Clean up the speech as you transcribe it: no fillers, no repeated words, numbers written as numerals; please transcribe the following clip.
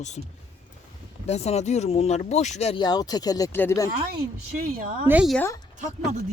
Olsun. Ben sana diyorum onları boş ver ya o tekerlekleri ben. Nein, şey ya. Ne ya? Takmadı.